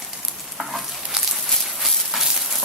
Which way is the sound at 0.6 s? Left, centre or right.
Centre.